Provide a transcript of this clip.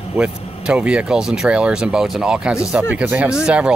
with tow vehicles and trailers and boats and all kinds of stuff, because they have several.